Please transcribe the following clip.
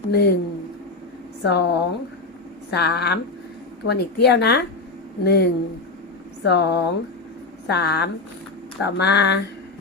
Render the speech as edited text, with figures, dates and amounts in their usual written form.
1 2 3ทวนอีกเที่ยวนะ 1 2 3ต่อมา